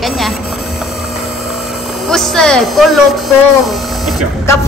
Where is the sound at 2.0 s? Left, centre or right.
Centre.